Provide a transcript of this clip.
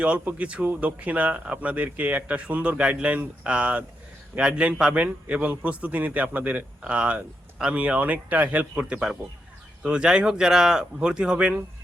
অল্প কিছু দক্ষিণা আপনাদেরকে একটা সুন্দর গাইডলাইন পাবেন এবং প্রস্তুতি নিতে আপনাদের আমি অনেকটা হেল্প করতে পারবো। তো যাই হোক, যারা ভর্তি হবেন।